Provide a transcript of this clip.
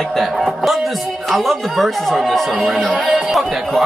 Like that. I love this. I love the verses on this song right now. Fuck that car.